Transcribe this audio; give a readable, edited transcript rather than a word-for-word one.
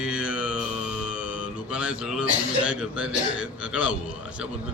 लोकांना हे सगळं तुम्ही काय करताय ते कळावं अशा पद्धतीने.